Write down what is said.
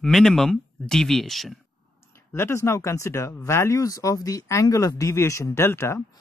Minimum deviation. Let us now consider values of the angle of deviation delta.